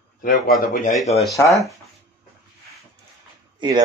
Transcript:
3 o 4 puñaditos de sal. Y le